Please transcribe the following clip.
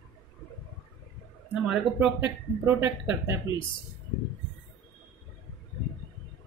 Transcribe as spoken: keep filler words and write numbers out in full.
हमारे को protect protect करता है पुलिस।